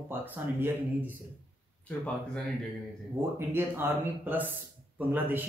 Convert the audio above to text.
Pakistan India की नहीं थी सिर्फ। सिर्फ पाकिस्तान इंडिया की नहीं थी। वो Indian army plus Bangladeshi.